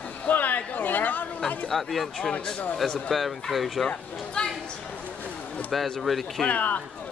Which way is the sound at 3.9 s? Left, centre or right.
Centre.